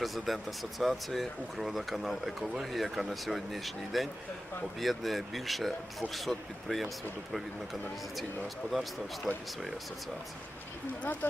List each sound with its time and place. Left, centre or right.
0.0 s speech: centre
11.0 s speech: left